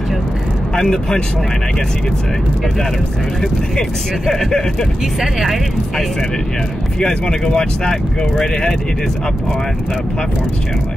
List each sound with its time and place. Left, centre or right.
0.7 s speech: centre
4.3 s speech: centre
5.2 s speech: centre
7.0 s speech: centre